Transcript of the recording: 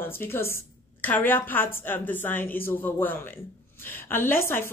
Because career path design is overwhelming. Unless I